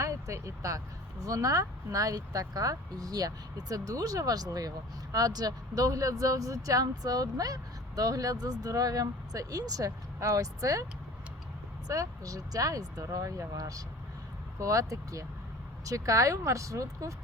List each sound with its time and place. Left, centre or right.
0.0 s speech: right
11.9 s speech: right